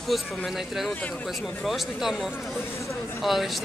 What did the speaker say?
Uspomena i trenutaka koje smo prošli tamo, ali šta.